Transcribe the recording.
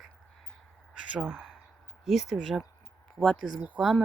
Що їсти вже хватить з вухами.